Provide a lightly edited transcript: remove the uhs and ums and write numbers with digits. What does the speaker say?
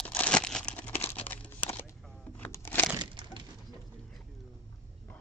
Tigers, Mike Cobb, 62.